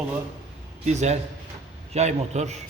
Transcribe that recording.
Polo, dizel, yay motor.